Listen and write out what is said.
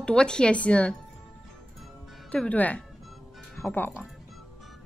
多贴心，对不对？好宝宝。